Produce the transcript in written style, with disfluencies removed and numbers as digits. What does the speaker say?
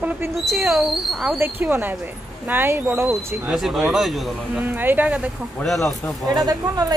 ପିନ୍ଧୁଛି ଆଉ ଦେଖିବ ନା ଏବେ ନାଇଁ, ବଡ ହଉଛି। ବେଶୀ ବଡ ହେଇଯିବ। ଏଇଟା ଦେଖ। ବଢିଆ ଲାଗୁଛି। ଏଇଟା ଦେଖ, ନହେଲେ।